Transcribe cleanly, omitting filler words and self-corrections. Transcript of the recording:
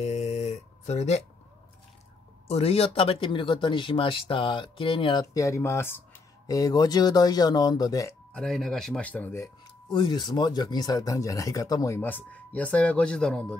それで、うるいを食べてみることにしました。きれいに洗ってあります。50度以上の温度で洗い流しましたので、ウイルスも除菌されたんじゃないかと思います。野菜は50度の温度。